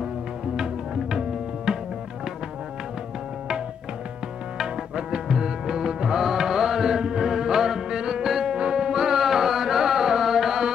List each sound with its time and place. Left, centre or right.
1.7 s tabla: right
4.9 s music: right